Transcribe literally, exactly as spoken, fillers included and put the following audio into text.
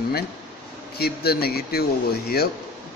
Keep the negative over here.